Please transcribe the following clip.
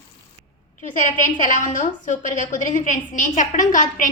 చూసారా ఫ్రెండ్స్ ఎలా ఉందో? సూపర్గా కుదిరింది ఫ్రెండ్స్. నేను చెప్పడం కాదు ఫ్రెండ్స్.